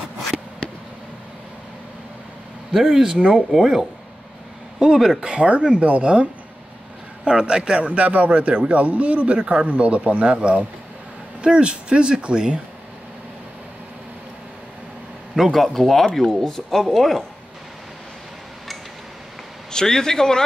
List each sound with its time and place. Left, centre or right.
2.7 s speech: centre
4.9 s speech: centre
5.2 s a man's voice: right
7.2 s a man's voice: right
15.3 s speech: centre
19.7 s speech: centre